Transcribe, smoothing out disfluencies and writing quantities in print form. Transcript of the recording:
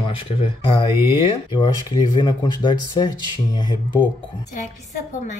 Eu acho, quer ver? Aí, eu acho que ele vem na quantidade certinha, reboco. Será que precisa pôr mais?